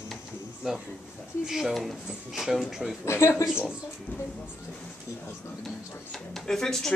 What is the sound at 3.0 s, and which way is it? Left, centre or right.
Speech, left.